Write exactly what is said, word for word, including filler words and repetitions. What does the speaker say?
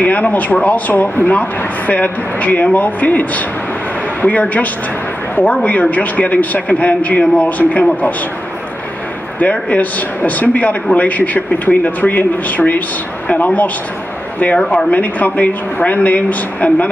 The animals were also not fed G M O feeds. We are just, or we are just getting secondhand G M Os and chemicals. There is a symbiotic relationship between the three industries, and almost there are many companies, brand names, and